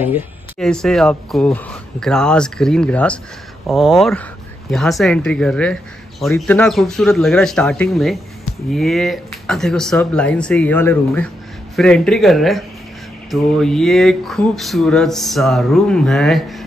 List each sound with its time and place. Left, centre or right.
0.0 s speech: centre